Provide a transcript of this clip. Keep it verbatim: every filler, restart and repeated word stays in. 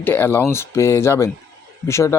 Allowance পেয়ে যাবেন। বিষয়টা।